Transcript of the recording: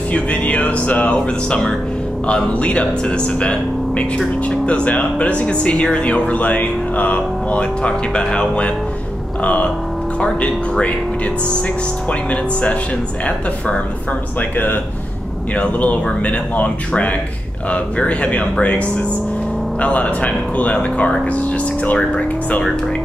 Few videos over the summer on the lead up to this event. Make sure to check those out. But as you can see here in the overlay, while I talk to you about how it went, the car did great. We did 6 20-minute sessions at the firm. The firm's like a little over a minute long track, very heavy on brakes. It's not a lot of time to cool down the car because it's just accelerate, brake, accelerate, brake.